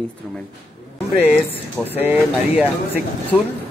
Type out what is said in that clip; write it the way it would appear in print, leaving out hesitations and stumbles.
Instrumento. Mi nombre es José María Tzul.